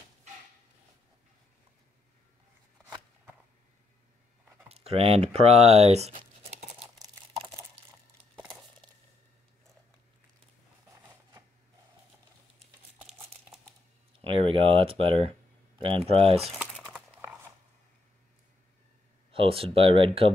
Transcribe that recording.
Grand prize. There we go, that's better. Grand prize. Hosted by Red Cub.